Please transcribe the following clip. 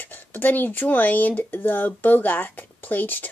But then he joined the Bogak Plate.